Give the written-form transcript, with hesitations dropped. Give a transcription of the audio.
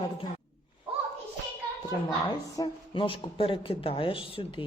Да. О, ще й Тримайся. Ножку перекидаєш сюди.